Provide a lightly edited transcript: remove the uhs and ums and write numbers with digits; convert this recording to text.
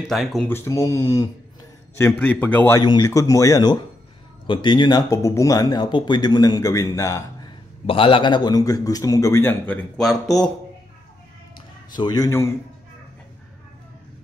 Time, kung gusto mong siyempre ipagawa yung likod mo, ayan oh. Continue na, pabubungan, po pwede mo nang gawin na bahala ka na kung anong gusto mong gawin yan. Galing kwarto. So yun yung